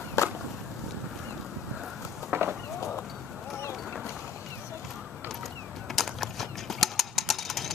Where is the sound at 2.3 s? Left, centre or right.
Right.